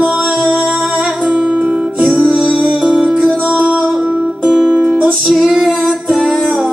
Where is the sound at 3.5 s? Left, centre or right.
Right.